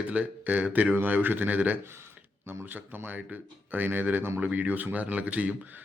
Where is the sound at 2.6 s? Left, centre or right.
Right.